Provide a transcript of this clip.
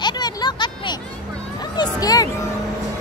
Edwin, look at me. Don't be scared.